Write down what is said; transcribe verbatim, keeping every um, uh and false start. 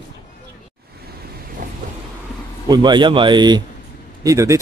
會唔會係因為呢度啲？